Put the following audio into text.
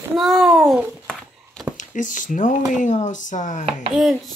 Snow. It's snowing outside. It's